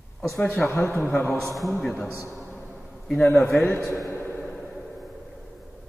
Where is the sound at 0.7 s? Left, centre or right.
Left.